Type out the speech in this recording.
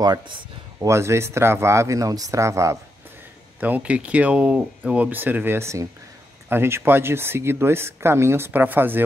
Portas, ou às vezes travava e não destravava. Então o que que eu observei assim? A gente pode seguir dois caminhos para fazer.